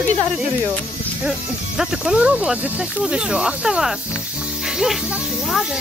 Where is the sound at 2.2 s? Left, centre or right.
Centre.